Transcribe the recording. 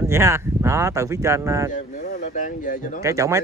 Vậy ha. Đó, từ phía trên cái chỗ máy.